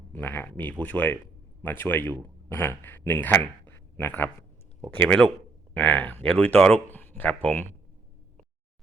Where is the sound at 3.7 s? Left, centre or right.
Left.